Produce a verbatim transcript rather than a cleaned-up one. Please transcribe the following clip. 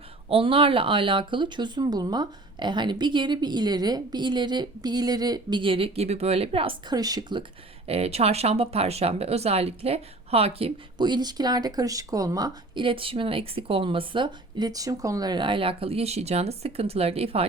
Onlarla alakalı çözüm bulma, e, hani bir geri bir ileri, bir ileri, bir ileri, bir geri gibi böyle biraz karışıklık. E, çarşamba, perşembe özellikle hakim. Bu ilişkilerde karışık olma, iletişimin eksik olması, iletişim konularıyla alakalı yaşayacağınız sıkıntıları da ifade